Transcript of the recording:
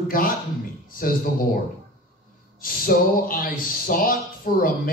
Forgotten me, says the Lord. So I sought for a